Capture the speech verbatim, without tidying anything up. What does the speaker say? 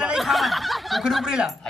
नहीं खावन कुकरी उकरी ला।